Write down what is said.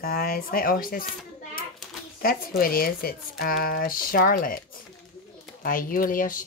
Guys, oh, that's who it is. It's Charlotte by Yulia.